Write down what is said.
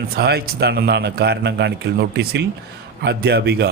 സഹായിച്ചതാണെന്നാണ് കാരണം കാണിക്കൽ നോട്ടീസിൽ അധ്യാപിക